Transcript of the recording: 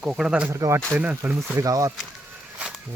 कोकणात आल्यासारखं वाटतंय ना कळंबुसरे गावात.